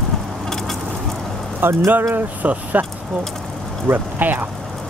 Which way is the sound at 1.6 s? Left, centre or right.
Right.